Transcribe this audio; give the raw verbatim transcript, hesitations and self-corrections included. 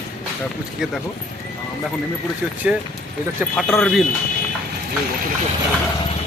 পুচকিকে দেখো। আমরা এখন নেমে পড়েছি হচ্ছে, এটা হচ্ছে ফাটার বিল। এই গর্ত দেখো, ফাটার বিল।